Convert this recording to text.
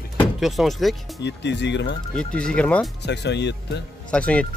93lik 720 720 87 87.